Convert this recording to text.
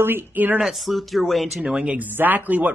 Internet sleuth your way into knowing exactly what